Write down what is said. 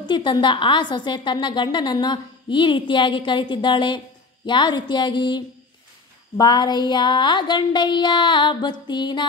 ಬುತ್ತಿ ತಂದ ಆ ಸೊಸೆ ತನ್ನ ಗಂಡನನ್ನು ಈ ರೀತಿಯಾಗಿ ಕರೀತಿದ್ದಾಳೆ. ಯಾವ ರೀತಿಯಾಗಿ? ಬಾರಯ್ಯ ಗಂಡಯ್ಯ ಬತ್ತಿನ.